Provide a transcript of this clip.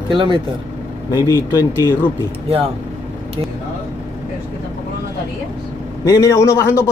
Kilometer. Maybe 20 rupees. Yeah. Pero es que tampoco lo notarías. Mira, mira, uno bajando por